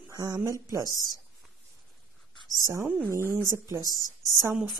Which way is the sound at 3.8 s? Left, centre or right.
Left.